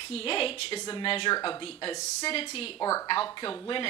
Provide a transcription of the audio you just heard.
pH is the measure of the acidity or alkalinity.